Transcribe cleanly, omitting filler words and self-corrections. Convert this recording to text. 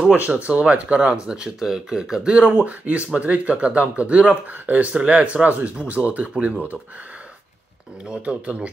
Срочно целовать Коран, значит, к Кадырову и смотреть, как Адам Кадыров стреляет сразу из двух золотых пулеметов. Ну, это нужно.